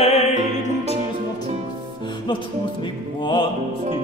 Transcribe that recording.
Whom tears nor truth, nor truth make one.